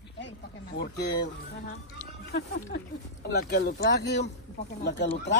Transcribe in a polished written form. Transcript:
Porque la que lo traje.